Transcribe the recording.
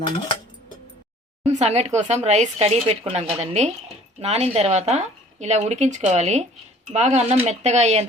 సంగటి కోసం రైస్ కడిగి పెట్టుకున్నాం కదండి. నానిన తర్వాత ఇలా ఉడికించుకోవాలి. బాగా అన్నం మెత్తగా అయ్యేంత.